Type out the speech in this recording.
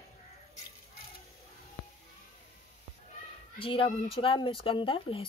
जीरा भुन चुका है, मैं इसके अंदर लहसुन।